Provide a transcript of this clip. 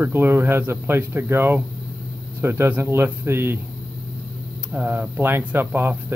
Glue has a place to go so it doesn't lift the blanks up off